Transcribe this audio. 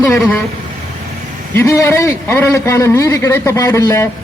வருது. இதுவரை அவர்களுக்கான நீதி கிடைத்த பாடில்லை.